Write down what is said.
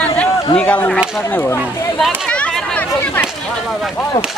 निकाल्न नसक्ने भयो नि।